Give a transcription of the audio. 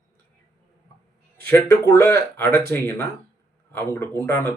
ஷெட்டுக்குள்ளே அடைச்சிங்கன்னா அவங்களுக்கு உண்டான.